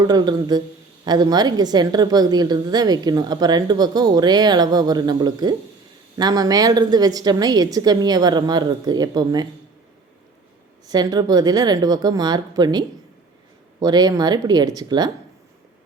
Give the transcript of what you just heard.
இருந்து அது மாதிரி இங்கே சென்டர் பகுதியிலிருந்து தான் வைக்கணும். அப்போ ரெண்டு பக்கம் ஒரே அளவாக வரும் நம்மளுக்கு. நாம் மேலிருந்து வச்சிட்டோம்னா எச்சு கம்மியாக வர்ற மாதிரி இருக்குது. எப்போவுமே சென்டர் பகுதியில் ரெண்டு பக்கம் மார்க் பண்ணி ஒரே மாதிரி இப்படி அடிச்சுக்கலாம்.